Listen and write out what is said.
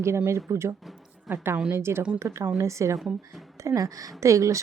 গ্রামের পুজো, আর টাউনে যেরকম তো টাউনে সেরকম, তাই না? তো এগুলো।